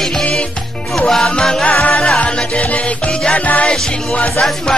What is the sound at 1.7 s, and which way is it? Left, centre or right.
Music, left.